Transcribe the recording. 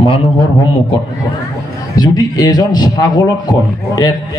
মানুহৰ সন্মুখত যদি এজন ছাগলতকৈ।